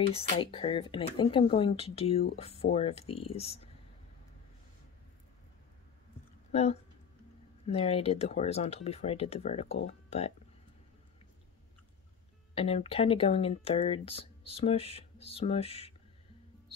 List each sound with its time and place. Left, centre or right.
0.1 s speech: centre
6.5 s speech: centre
12.5 s speech: centre